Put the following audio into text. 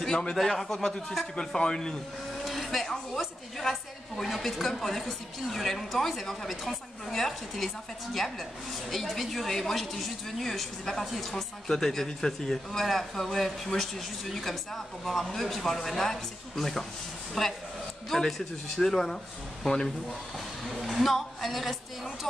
Non mais d'ailleurs, raconte-moi tout de suite si tu peux le faire en une ligne. Mais en gros, c'était Duracell pour une OP de com pour dire que ces piles duraient longtemps. Ils avaient enfermé 35 blogueurs qui étaient les infatigables et ils devaient durer. Moi, j'étais juste venue, je faisais pas partie des 35. Toi, t'as été vite fatiguée. Voilà, enfin ouais, puis moi j'étais juste venue comme ça pour boire un peu, puis voir Loana, et puis c'est tout. D'accord. Bref. Donc, Elle a essayé de se suicider, Loana, pendant l'émission? Non, elle est restée longtemps.